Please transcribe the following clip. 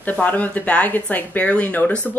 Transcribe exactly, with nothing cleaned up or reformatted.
The bottom of the bag, it's like barely noticeable.